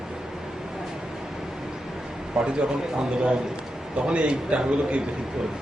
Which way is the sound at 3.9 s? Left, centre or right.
Right.